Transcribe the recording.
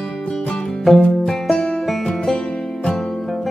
(no speech)